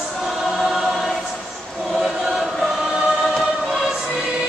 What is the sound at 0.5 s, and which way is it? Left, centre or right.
Choir, centre.